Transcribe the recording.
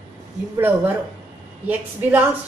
இவ்வளோ வரும். X belongs.